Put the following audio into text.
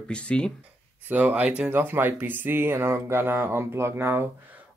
PC. So I turned off my PC and I'm gonna unplug now.